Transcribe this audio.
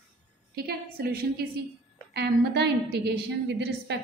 ٹھیک ہے۔ سولوشن کی سی؟ M the integration with respect.